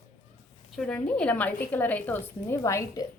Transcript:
చూడండి, ఇలా multi colour అయితే వస్తుంది. వైట్.